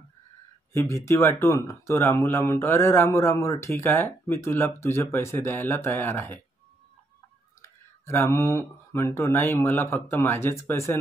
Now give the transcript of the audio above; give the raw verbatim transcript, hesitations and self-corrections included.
ही भीती वाटून तो रामूला म्हणतो, अरे रामू रामू ठीक आहे, मी तुला तुझे पैसे द्यायला तयार आहे. रामू म्हणतो, नाही, मला फक्त माझेच पैसे.